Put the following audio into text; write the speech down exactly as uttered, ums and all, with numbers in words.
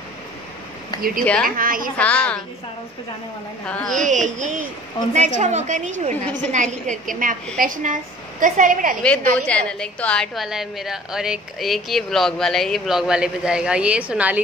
YouTube पे ना? हाँ, ये सब हाँ। ये सारा उस पे जाने वाला है। हाँ। ये ये इतना अच्छा मौका नहीं छोड़ना। सोनाली करके मैं आपको पैशनास कस वाले में डालेंगे। मेरे दो चैनल है, एक तो आर्ट वाला है मेरा और एक एक ये ब्लॉग वाला है। ये ब्लॉग वाले पे जाएगा। ये सोनाली।